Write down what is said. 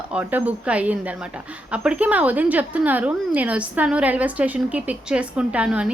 Auto book అయ్యింది అనమాట. అప్పటికే మా వదిన చెప్తున్నారు, నేను వస్తాను రైల్వే స్టేషన్కి పిక్ చేసుకుంటాను అని.